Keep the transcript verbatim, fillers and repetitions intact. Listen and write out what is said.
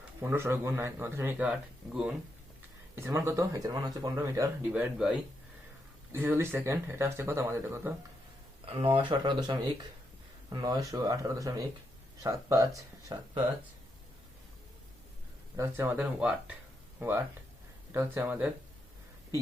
পনেরোশো গুণ নয় দশমিক আট গুণ এইচের মান কত? এইচের মান হচ্ছে পনেরো metre divide by দুশো চল্লিশ সেকেন্ড। এটা আসছে কত আমাদের? কত? নয়শো আঠারো দশমিক নয়শো আঠারো দশমিক সাত পাঁচ সাত পাঁচ। এটা হচ্ছে আমাদের ওয়াট ওয়াট এটা হচ্ছে আমাদের।